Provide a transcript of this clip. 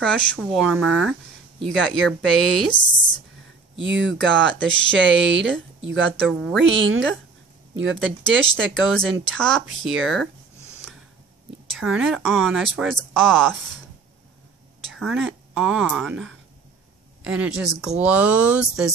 Crush Warmer. You got your base, you got the shade, you got the ring, you have the dish that goes in top here. You turn it on, that's where it's off. Turn it on, and it just glows this.